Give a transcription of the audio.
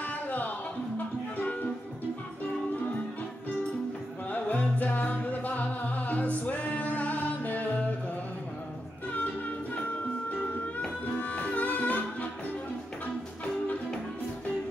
Long. When I went down to the bottom, I swear I'll never come up.